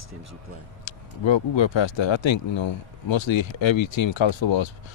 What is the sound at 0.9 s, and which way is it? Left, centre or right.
Speech, left.